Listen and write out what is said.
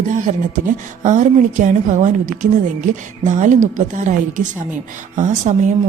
ഉദാഹരണത്തിന് 6 മണിക്കാണ് ഭഗവാൻ ഉദിക്കുന്നതെങ്കിൽ 4:36 ആയിരിക്കും സമയം. ആ സമയം.